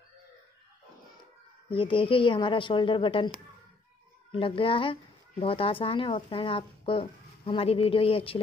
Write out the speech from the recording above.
ये देखिए, ये हमारा शोल्डर बटन लग गया है, बहुत आसान है। और फ्रेंड, आपको हमारी वीडियो ये अच्छी।